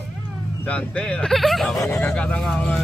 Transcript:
Cantik lah. Bagi kakak tengah.